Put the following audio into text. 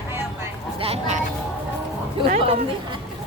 ได้ค่ะ ดูผมดิค่ะ